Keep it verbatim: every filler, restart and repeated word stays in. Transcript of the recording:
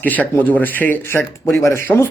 শেখ মুজিবুরের সেই শেখ পরিবারের সমস্ত।